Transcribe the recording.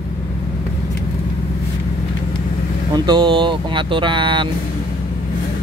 Untuk pengaturan.